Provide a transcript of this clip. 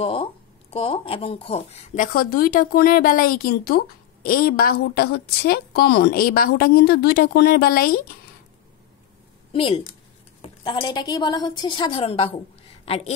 গ, ক এবং খ। দেখো দুইটা কোণের বেলায় কিন্তু এই বাহুটা হচ্ছে কমন, এই বাহুটা কিন্তু দুইটা কোণের বেলায় মিল, তাহলে এটাকেই বলা হচ্ছে সাধারণ বাহু। আর